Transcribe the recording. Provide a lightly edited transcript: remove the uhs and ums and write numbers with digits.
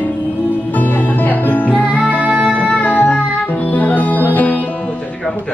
Oh, jadi kamu.